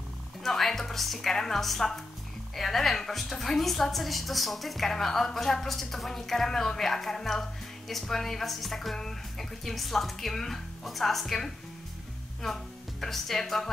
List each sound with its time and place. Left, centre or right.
0.4 s a woman's voice: centre